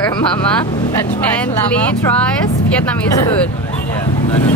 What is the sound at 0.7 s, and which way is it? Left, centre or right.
Speech, centre.